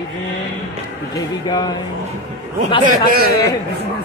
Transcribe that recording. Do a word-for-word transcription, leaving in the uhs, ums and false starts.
Adrian, the J V guy. Not not.